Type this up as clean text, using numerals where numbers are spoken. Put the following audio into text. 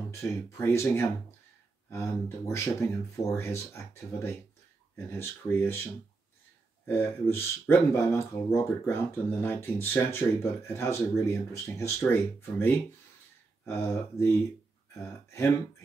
To praising him and worshipping him for his activity in his creation. It was written by a man called Robert Grant in the 19th century, but it has a really interesting history for me. The hymn